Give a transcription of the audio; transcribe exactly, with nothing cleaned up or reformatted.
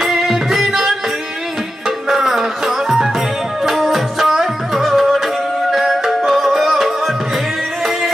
দিনৰ দিনাখন মৃত্যু জয় কৰিলে। অ।